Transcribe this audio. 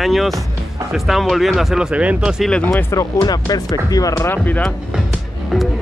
Años se están volviendo a hacer los eventos y les muestro una perspectiva rápida.